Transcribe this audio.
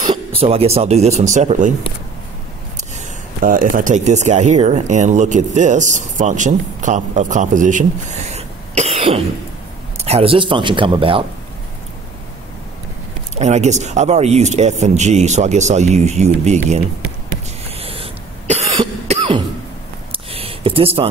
So I guess I'll do this one separately. If I take this guy here and look at this function of composition, how does this function come about? And I guess I've already used f and g, so I guess I'll use u and v again. If this function